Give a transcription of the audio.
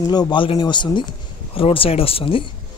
లో బాల్కనీ వస్తుంది, road side వస్తుంది.